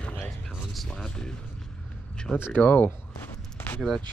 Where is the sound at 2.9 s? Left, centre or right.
Left.